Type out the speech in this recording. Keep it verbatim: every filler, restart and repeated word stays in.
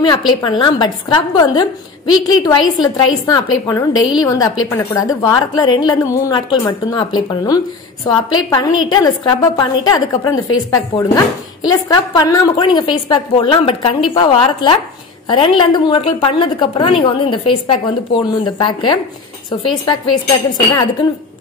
Apply பண்ணலாம். But scrub வந்து weekly twice இல்லை த்ரைஸ் தான் அப்ளை பண்ணணும். டெய்லி வந்து அப்ளை பண்ணக்கூடாது. வாரத்தில் ரெண்டுலேருந்து மூணு நாட்கள் மட்டும்தான் அப்ளை பண்ணணும். ஸோ அப்ளை பண்ணிட்டு அந்த ஸ்க்ரப்பை பண்ணிட்டு அதுக்கப்புறம் அந்த ஃபேஸ் பேக் போடுங்க. இல்லை ஸ்க்ரப் பண்ணாமல் கூட நீங்கள் ஃபேஸ் பேக் போடலாம். பட் கண்டிப்பாக வாரத்தில் ரெண்டுலேருந்து மூணு நாட்கள் பண்ணதுக்கப்புறம் நீங்கள் வந்து இந்த ஃபேஸ் பேக் வந்து போடணும். இந்த bag so face pack face பேக்குன்னு சொல்கிறேன். அதுக்குன்னு.